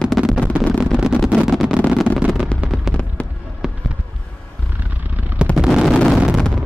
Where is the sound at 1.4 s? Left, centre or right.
Centre.